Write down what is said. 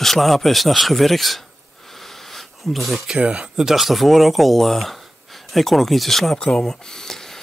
Geslapen en 's nachts gewerkt. Omdat ik de dag daarvoor ook al... Ik kon ook niet in slaap komen.